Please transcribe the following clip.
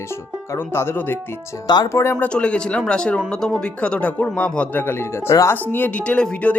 এসো, কারণ তাদেরও দেখতে ইচ্ছে। তারপরে আমরা চলে গেছিলাম রাসের অন্যতম বিখ্যাত ঠাকুর মা ভদ্রকালীর কাছে। রাস নিয়ে ডিটেলে ভিডিও।